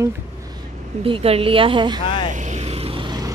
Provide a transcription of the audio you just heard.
भी कर लिया है।